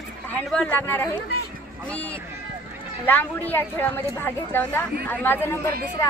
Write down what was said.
Handball लागणार आहे. मी लांब उडी या खेळामध्ये भाग घेतला होता आणि माझा नंबर दुसरा.